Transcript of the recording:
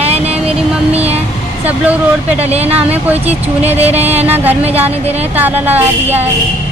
बहन है, मेरी मम्मी है, सब लोग रोड पे डले हैं, ना हमें कोई चीज़ छूने दे रहे हैं, ना घर में जाने दे रहे हैं, ताला लगा दिया है।